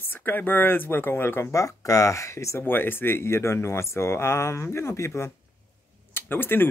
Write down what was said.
Subscribers, welcome, welcome back. It's the boy SAE, you done know. So, you know, people, now we still.